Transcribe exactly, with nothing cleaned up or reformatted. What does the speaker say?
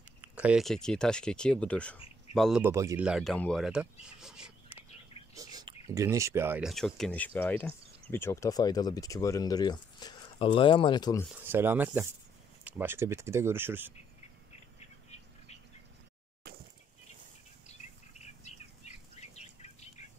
Kaya kekiği, taş kekiği budur. Ballı babagillerden bu arada. Geniş bir aile, çok geniş bir aile. Birçok da faydalı bitki barındırıyor. Allah'a emanet olun. Selametle. Başka bitkide görüşürüz.